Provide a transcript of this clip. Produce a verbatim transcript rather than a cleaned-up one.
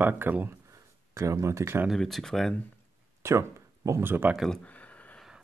Packerl. Glaub mir, die Kleine wird sich freuen. Tja, machen wir so ein Packerl.